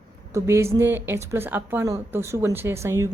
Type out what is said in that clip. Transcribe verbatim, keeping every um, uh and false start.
તો બેઝને H plus આપવાનો તો શું બનશે? સંયુગ્મ.